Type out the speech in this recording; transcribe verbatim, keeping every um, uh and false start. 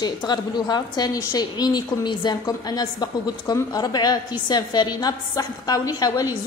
تغربلوها. ثاني شيء عينيكم ميزانكم، أنا سبق وقلت لكم ربع كيسان فرينه، بصح بقاو لي حوالي.